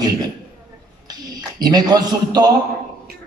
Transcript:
Gilbert. Y me consultó.